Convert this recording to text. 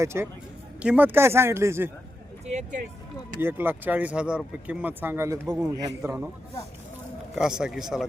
याचे किंमत काय सांगितली याची? 1,40,000 रुपये किंमत सांगायला. बघून घ्या मित्रांनो, कासा किसाला.